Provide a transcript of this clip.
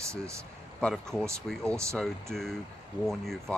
But of course, we also do warn you via